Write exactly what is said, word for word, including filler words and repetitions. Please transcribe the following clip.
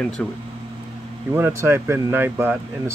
Into it. You want to type in Nightbot in the